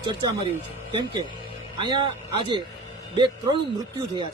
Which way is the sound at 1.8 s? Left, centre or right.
Centre.